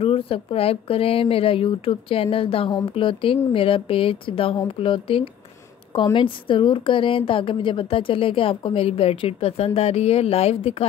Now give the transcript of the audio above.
ज़रूर सब्सक्राइब करें मेरा YouTube channel the home clothing, मेरा page the home clothing. Comments ज़रूर करें ताकि मुझे पता चले कि आपको मेरी बेडशीट पसंद आ रही है। लाइव दिखा।